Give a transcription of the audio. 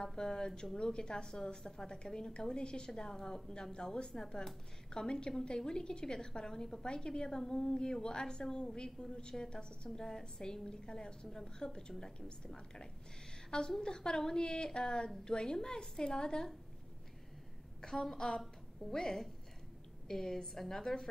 په جملو کې تاسو استفاده کوئ، نو کولی شئ چې دا همدا اوس نه په کامنت کې مونږ ته یې ولیکئ چې بیا د خپرونې په پای کې بیا به مونږ یې وارزوو، ویې ګورو چې تاسو څومره صحیح لیکلی او څومره ښه په جمله کې استعمال کړی. او زموږ د خپرونې دویمه اصطلاح ده. Come up with is another.